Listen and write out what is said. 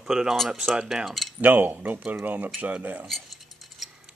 Put it on upside down. No, don't put it on upside down.